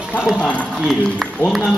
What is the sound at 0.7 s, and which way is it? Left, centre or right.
Speech, centre.